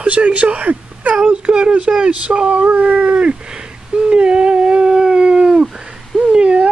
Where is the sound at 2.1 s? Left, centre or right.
Right.